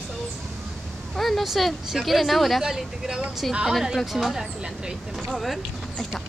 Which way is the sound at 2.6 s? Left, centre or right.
Centre.